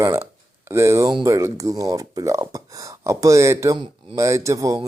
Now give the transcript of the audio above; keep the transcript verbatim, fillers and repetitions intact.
അദ്ദേഹവും കളിക്കുന്നു ഉറപ്പില്ല. അപ്പം അപ്പോൾ ഏറ്റവും മികച്ച ഫോമിൽ.